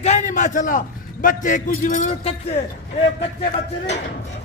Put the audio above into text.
کائنی ماشاءاللہ۔ ٻچے کجھ جیویں کچے، اے کچے ٻچے نہیں۔